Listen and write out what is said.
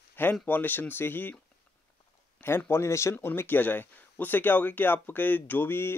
Hand pollination से ही hand pollination उनमें किया जाए। उससे क्या होगा कि आपके जो भी